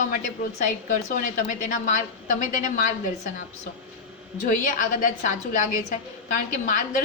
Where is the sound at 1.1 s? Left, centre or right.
Left.